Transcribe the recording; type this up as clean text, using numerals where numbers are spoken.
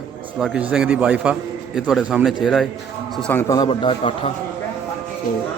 سردار کشن سنگھ دی وائف آ، ایہہ تہاڈے سامنے چہرہ ہے۔ سو سنگتاں دا وڈا اکٹھ آ۔ سو۔